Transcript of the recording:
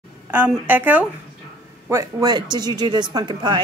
Echo, what did you do this pumpkin pie?